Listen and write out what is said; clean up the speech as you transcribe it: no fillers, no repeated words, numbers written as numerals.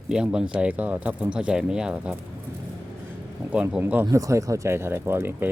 เลี้ยงบอนไซก็ถ้าคนเข้าใจไม่ยากหรอกครับ เมื่อก่อนผมก็ไม่ค่อยเข้าใจเท่าไหร่พอเลี้ยงไป